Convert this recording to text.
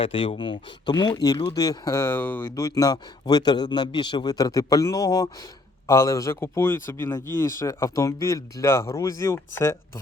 Йому. Тому і люди йдуть на більше витрати пального, але вже купують собі надійніший автомобіль для грузів. Це.